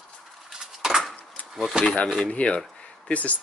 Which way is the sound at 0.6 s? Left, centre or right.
Centre.